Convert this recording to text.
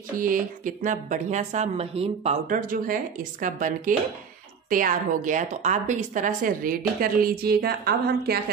देखिए कितना बढ़िया सा महीन पाउडर जो है इसका बनके तैयार हो गया है। तो आप भी इस तरह से रेडी कर लीजिएगा। अब हम क्या